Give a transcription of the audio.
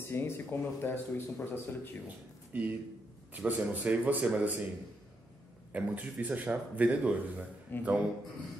Ciência e como eu testo isso no processo seletivo. E, tipo assim, eu não sei você, mas assim, é muito difícil achar vendedores, né? Então,